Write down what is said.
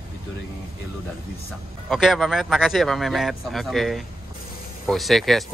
Featuring Elo dan Rizak. Oke ya Pak Memet, makasih ya Pak Memet. Ya, sama-sama. Oke. Pose guys.